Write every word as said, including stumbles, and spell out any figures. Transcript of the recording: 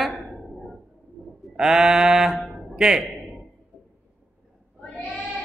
Uh, okey.